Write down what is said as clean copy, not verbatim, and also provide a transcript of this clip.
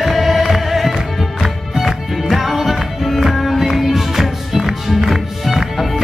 But now that the mermaid's dressed in tears, I